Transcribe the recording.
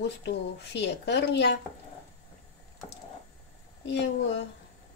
Gustul fiecăruia. Eu